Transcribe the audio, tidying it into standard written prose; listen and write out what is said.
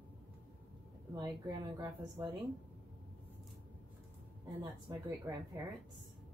My grandma and grandpa's wedding. And that's my great-grandparents.